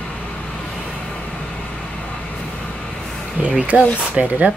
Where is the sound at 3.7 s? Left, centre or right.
Right.